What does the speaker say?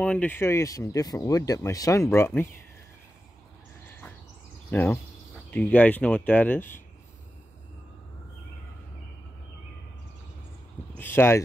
Wanted to show you some different wood that my son brought me. Now, do you guys know what that is? The size